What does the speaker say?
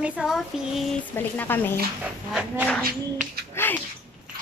Kami sa office. Balik na kami. Finally.